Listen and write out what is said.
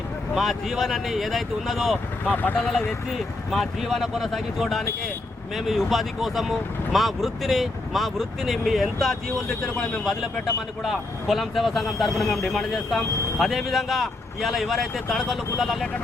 మా జీవనాన్ని ఏదైతే ఉన్నదో మా పట్టణాలకు తెచ్చి మా జీవన కొనసాగించుకోవడానికి మేము ఈ ఉపాధి కోసము మా వృత్తిని మీ ఎంత జీవులు తెచ్చినా కూడా మేము వదిలిపెట్టమని కూడా పొలం సేవా సంఘం తరఫున మేము డిమాండ్ చేస్తాం. అదేవిధంగా ఇవాళ ఎవరైతే తడకలు గుల్లలు అల్లేటటువంటి.